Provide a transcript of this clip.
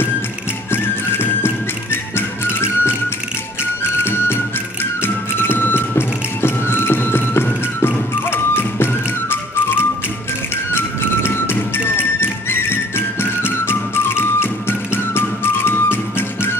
(no speech)